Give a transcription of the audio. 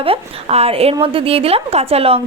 আর এর মধ্যে দিয়ে দিলাম কাঁচা লঙ্কা।